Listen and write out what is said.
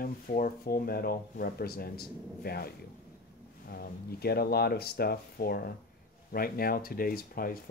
M4 full metal represents value. You get a lot of stuff for right now, today's price.